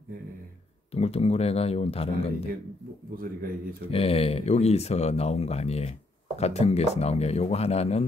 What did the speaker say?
예. 둥글둥글해가 요건 다른 건데. 이게 모서리가 이게 저기. 예, 여기서 나온 거 아니에요. 같은 게에서 나온 게 요거 하나는.